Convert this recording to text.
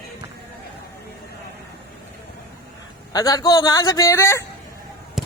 อาจารย์โก้ง้างสักทีดิ